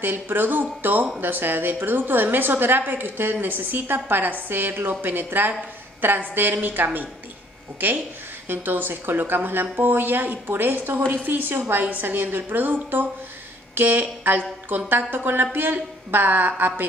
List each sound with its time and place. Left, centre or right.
0.0 s a woman's voice: right
8.5 s a woman's voice: right